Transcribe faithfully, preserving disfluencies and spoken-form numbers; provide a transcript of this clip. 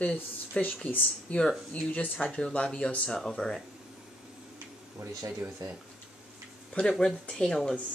This fish piece. You're, you just had your Leviosa over it. What should I do with it? Put it where the tail is.